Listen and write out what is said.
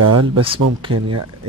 بس ممكن.